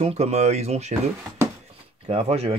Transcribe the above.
Comme ils ont chez eux. La dernière fois, j'ai eu un